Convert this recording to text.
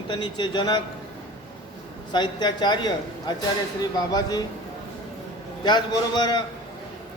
चिंतनीचे जनक साहित्याचार्य आचार्य श्री बाबाजी, त्याचबरोबर.